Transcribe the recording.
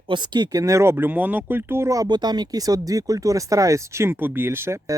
Оскільки не роблю монокультуру або там якісь от дві культури, стараюсь чим побільше.